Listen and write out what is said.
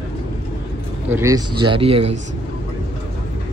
तो रेस जारी है गाइस।